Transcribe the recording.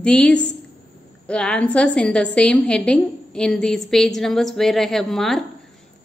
These answers in the same heading in these page numbers where I have marked.